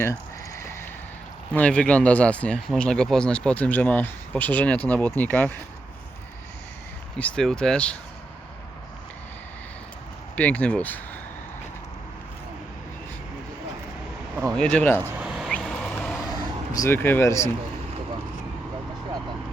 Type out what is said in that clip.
No i wygląda zacnie. Można go poznać po tym, że ma poszerzenia tu na błotnikach. I z tyłu też. Piękny wóz. O, jedzie brat. W zwykłej wersji.